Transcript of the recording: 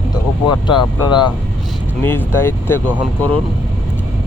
তো উপহারটা আপনারা নিজ দায়িত্বে গ্রহণ করুন।